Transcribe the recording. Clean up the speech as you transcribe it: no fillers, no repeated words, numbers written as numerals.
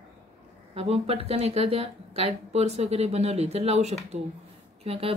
आपण पटकन एखाद्या काय पर्स वगैरे बनवली तर लावू शकतो किंवा काय.